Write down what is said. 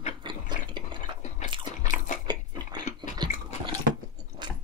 (no speech)